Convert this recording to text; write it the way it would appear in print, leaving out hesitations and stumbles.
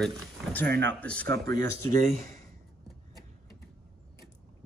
Tearing out this scupper yesterday.